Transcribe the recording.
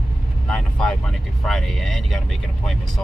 9 to 5 Monday through Friday, and you got to make an appointment. So.